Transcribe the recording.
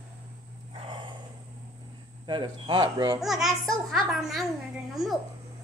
That is hot, bro. Oh my god, it's so hot, but I'm not even gonna drink no milk.